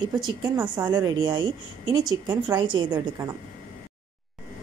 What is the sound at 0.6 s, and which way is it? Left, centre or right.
A woman's voice, centre.